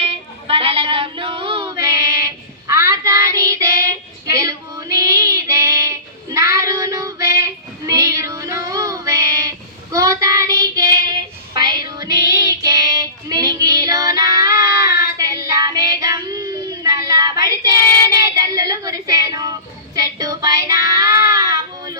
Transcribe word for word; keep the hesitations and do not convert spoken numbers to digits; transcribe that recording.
బలగం నువ్వే, ఆట నీదే, గెలుపు నీదే, నారు నువ్వే, నీరు నువ్వే, కోత నీకే, పైరు నీకే. నింగిలోనా తెల్ల మేఘం నల్లబడితేనే జల్లులు కురిసేను, చెట్టు పైన పూలు.